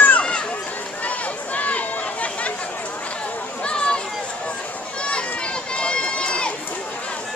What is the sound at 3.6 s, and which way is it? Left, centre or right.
Run, centre.